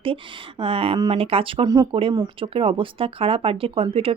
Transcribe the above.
মানে কাজকর্ম করে মুখ চোখের অবস্থা খারাপ। আর যে কম্পিউটার।